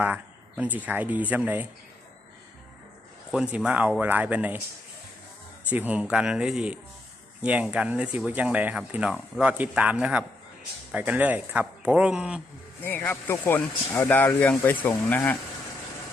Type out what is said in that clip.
มันสิขายดีส่ำใด คนสิมาเอาหลายปานใด สิหุ่มกันหรือสิแย่งกันหรือสิว่าจั่งใดครับ พี่น้องรอติดตามนะครับ ไปกันเลยครับผม นี่ครับทุกคนเอาดาวเรืองไปส่งนะฮะ